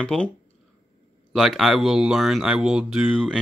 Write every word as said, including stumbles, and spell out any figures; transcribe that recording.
Like I will learn, I will do,